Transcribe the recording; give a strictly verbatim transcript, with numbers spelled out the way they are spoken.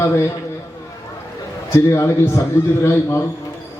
ചില ആളുകൾ സങ്കുചിതരായി മാറും.